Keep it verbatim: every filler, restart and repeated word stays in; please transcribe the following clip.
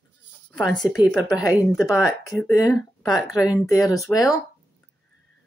Fancy paper behind the back there, background there as well.